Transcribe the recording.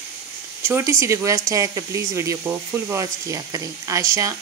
छोटी सी रिक्वेस्ट है कि प्लीज़ वीडियो को फुल वॉच किया करें। आयशा।